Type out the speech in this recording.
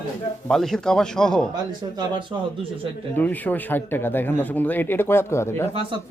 বালিশের কাভার সহ? বালিশের কাভার সহ 260 টাকা। 260 টাকা। দেখেন দর্শক বন্ধুরা, এটা কয় হাত কয় হাত এটা? এটা 5 হাত।